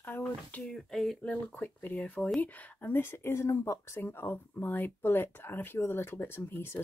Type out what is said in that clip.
I would do a little quick video for you, and this is an unboxing of my Bullitt and a few other little bits and pieces.